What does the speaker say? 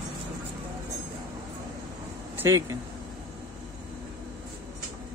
ठीक है।